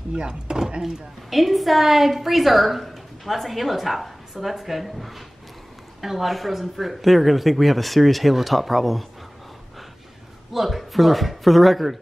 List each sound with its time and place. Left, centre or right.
0.1 s speech: right
0.8 s a woman's voice: centre
10.5 s a woman's voice: centre